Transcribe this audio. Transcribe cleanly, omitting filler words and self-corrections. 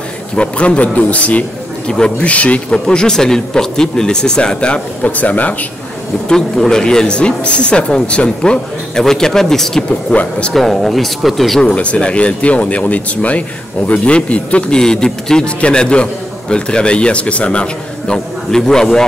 Qui va prendre votre dossier, qui va bûcher, qui va pas juste aller le porter puis le laisser sur la table pour pas que ça marche, mais plutôt pour le réaliser. Puis si ça fonctionne pas, elle va être capable d'expliquer pourquoi. Parce qu'on ne réussit pas toujours, là, c'est la réalité, on est humain, on veut bien, puis tous les députés du Canada veulent travailler à ce que ça marche. Donc, voulez-vous avoir